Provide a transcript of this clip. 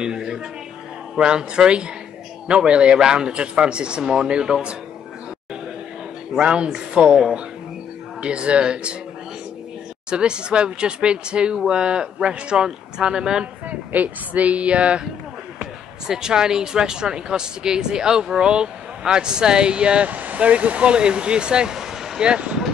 Round 3. Not really a round, I just fancied some more noodles. Round 4. Dessert. So this is where we've just been to, restaurant Tanaman. It's a Chinese restaurant in Costa Teguise. Overall, I'd say very good quality, would you say? Yeah.